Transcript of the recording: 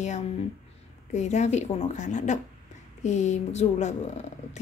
Cái gia vị của nó khá là đậm. Thì mặc dù là.